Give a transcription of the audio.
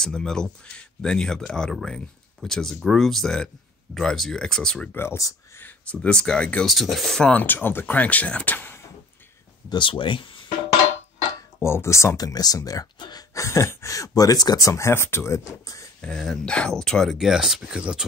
In the middle. Then you have the outer ring, which has the grooves that drives your accessory belts. So this guy goes to the front of the crankshaft this way. Well, there's something missing there, but it's got some heft to it, and I'll try to guess because that's